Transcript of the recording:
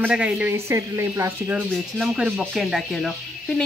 നമ്മുടെ കയ്യിൽ വേസ്റ്റ് ആയിട്ടുള്ള ഈ പ്ലാസ്റ്റിക് കവർ ഉപയോഗിച്ച് നമുക്കൊരു ബൊക്കെ ഉണ്ടാക്കിയാലോ? പിന്നെ.